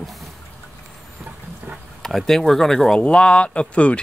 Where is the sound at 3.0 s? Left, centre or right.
Left.